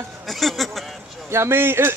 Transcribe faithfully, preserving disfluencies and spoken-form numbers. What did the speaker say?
You know what I mean? It,